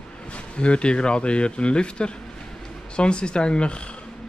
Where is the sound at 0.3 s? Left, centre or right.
Left.